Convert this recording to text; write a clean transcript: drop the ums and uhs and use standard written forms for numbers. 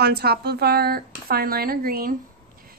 On top of our Fineliner green.